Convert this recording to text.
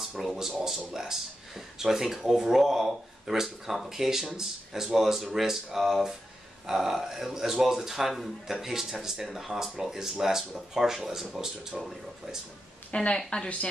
Hospital was also less. So I think overall, the risk of complications, as well as the risk of, as well as the time that patients have to stay in the hospital is less with a partial as opposed to a total knee replacement. And I understand.